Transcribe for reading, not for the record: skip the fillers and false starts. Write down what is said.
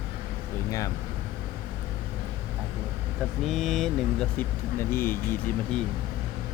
สวยงาม พักรถสักนิดหนึ่งสัก10 นาที20 นาที